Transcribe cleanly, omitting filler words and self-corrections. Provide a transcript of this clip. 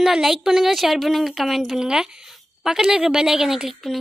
Like பண்ணுங்கள், share பண்ணுங்கள், comment பண்ணுங்கள். பக்கத்தில் இருக்கிற பெல் ஐக்கனை கிளிக் பண்ணுங்கள்.